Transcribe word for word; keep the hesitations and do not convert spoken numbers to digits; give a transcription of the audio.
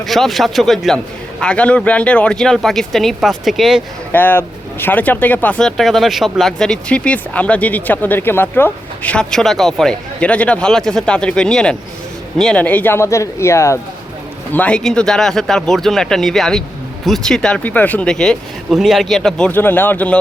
সব সাতশো করে দিলাম। আগানুর ব্র্যান্ডের অরিজিনাল পাকিস্তানি পাঁচ থেকে আহ, সাড়ে চার থেকে পাঁচ হাজার টাকা দামের সব luxury three piece আমরা দিয়ে দিচ্ছি আপনাদেরকে মাত্র সাতশো টাকা অফারে। যেটা যেটা ভালো লাগতেছে তাড়াতাড়ি করে নিয়ে নেন, নিয়ে নেন। এই যে আমাদের ইয়া মাহি কিন্তু যারা আছে তার বোর জন্য একটা নিবে, আমি বুঝছি তার প্রিপারেশন দেখে উনি আর কি একটা বোর জন্য নেওয়ার জন্য।